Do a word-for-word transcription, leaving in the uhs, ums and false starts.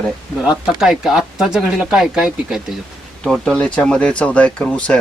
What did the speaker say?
बरं, आत्ता काय काय आत्ताच्या घडीला काय काय पीक आहे त्याच्यात? टोटल याच्यामध्ये चौदा एकर ऊस आहे.